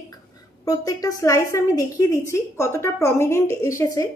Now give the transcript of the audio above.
প্রত্যেকটা স্লাইস আমি দেখিয়ে দিচ্ছি কতটা প্রমিনেন্ট এসেছে।